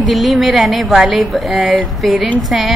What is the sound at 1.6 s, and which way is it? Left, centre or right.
Speech, centre.